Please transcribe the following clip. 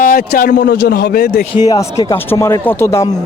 4 মণ ওজন হবে। দেখি আজকে কাস্টমারে কত দাম।